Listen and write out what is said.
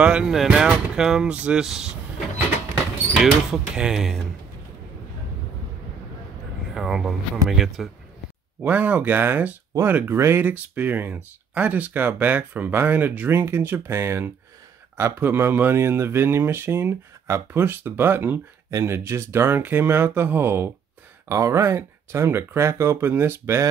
Button and out comes this beautiful can. Hold on, let me get the... Wow, guys, what a great experience. I just got back from buying a drink in Japan. I put my money in the vending machine, I pushed the button, and it just darn came out the hole. All right, time to crack open this bad